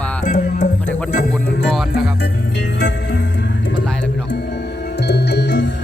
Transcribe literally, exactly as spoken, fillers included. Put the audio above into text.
ว่า มาได้คนทำบุญก่อนนะครับ คนหลายแล้วพี่น้อง